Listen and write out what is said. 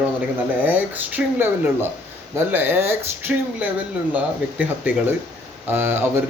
എന്നുണ്ടെങ്കിൽ നല്ല എക്സ്ട്രീം ലെവലിലുള്ള വ്യക്തിഹത്യകൾ അവർ.